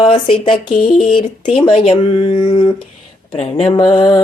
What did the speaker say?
कीर्तिमयं प्रणमामि।